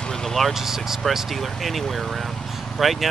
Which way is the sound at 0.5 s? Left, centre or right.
Centre.